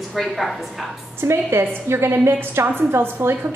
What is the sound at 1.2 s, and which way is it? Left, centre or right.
A woman's voice, right.